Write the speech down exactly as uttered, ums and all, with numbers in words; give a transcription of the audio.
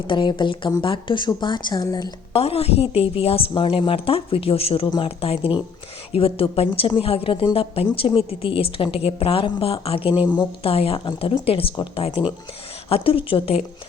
Welcome back to Shubha channel. Varahi ದೇವಿಯ ಸ್ಮರಣೆ ಮಾಡ್ತಾ ವಿಡಿಯೋ ಶುರು ಮಾಡ್ತಾ ಇದ್ದೀನಿ. ಇವತ್ತು ಪಂಚಮಿ ಆಗಿರೋದ್ರಿಂದ ಪಂಚಮಿ ತಿಥಿ ಎಷ್ಟು ಗಂಟೆಗೆ ಪ್ರಾರಂಭ, ಹಾಗೆಯೇ ಮುಕ್ತಾಯ ಅಂತಲೂ ತಿಳಿಸ್ಕೊಡ್ತಾ ಇದ್ದೀನಿ. ಅದ್ರ ಜೊತೆ.